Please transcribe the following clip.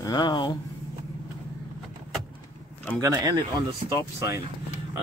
Now I'm gonna end it on the stop sign.